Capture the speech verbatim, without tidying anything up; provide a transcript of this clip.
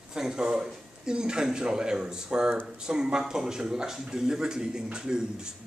Things called intentional errors, where some map publishers will actually deliberately include